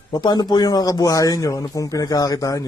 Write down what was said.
Paano po yung kabuhayan nyo? Ano pong pinagkakakitaan nyo?